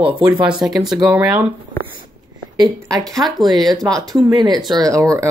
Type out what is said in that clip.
What, 45 seconds to go around? I calculated it's about 2 minutes or